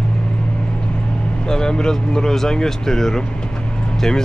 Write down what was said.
Ya ben biraz bunlara özen gösteriyorum. Temiz.